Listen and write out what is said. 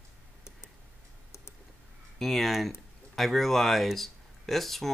And I realize this